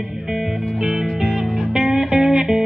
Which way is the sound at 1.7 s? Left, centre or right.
Centre.